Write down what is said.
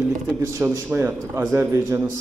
Birlikte bir çalışma yaptık. Azerbaycan'ın.